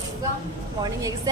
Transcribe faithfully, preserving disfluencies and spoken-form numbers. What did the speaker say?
Morning exam.